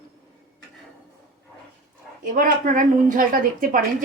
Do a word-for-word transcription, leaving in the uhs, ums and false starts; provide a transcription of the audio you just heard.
এবার আপনারা নুন ঝালটা দেখতে পারেন।